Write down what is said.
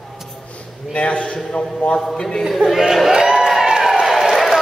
National Marketing Director.